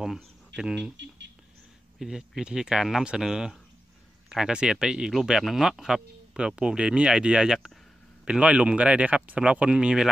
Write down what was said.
ผมเป็นวิธีการนำเสนอการเกษตรไปอีกรูปแบบหนึ่งเนาะครับ เผื่อผู้ใดมีไอเดียอยากเป็นร้อยหลุมก็ได้เด้ครับ สำหรับคนมีเวลา